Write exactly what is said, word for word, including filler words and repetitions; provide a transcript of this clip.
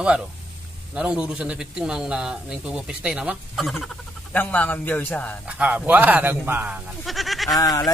Waduh. Narong urusan penting mang na ning tubuh peste nama. Dang mangan biasa. Ah, buah dang mangan. Ah.